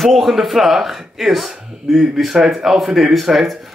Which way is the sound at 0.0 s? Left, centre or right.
Centre.